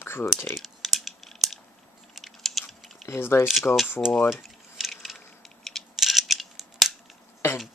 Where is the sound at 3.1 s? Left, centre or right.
Left.